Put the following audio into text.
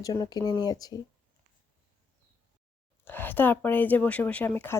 জন্য কিনে নিয়েছি। তারপরে এই যে বসে বসে আমি।